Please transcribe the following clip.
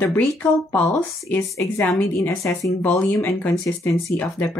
The brachial pulse is examined in assessing volume and consistency of the